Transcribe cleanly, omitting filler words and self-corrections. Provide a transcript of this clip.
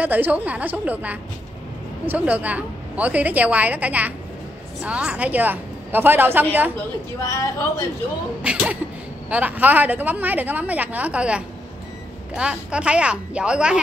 Nó tự xuống nè, nó xuống được nè. Nó xuống được nè. Mỗi khi nó chèo hoài đó cả nhà. Đó, thấy chưa? Rồi phơi đồ xong chưa? Rồi đó, thôi thôi đừng có bấm máy, đừng có bấm máy giặt nữa, coi kìa. Đó, có thấy không? Giỏi quá ha.